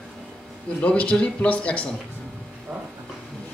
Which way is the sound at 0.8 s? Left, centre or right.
Left.